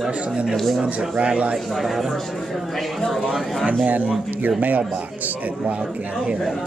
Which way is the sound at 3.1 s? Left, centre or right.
Centre.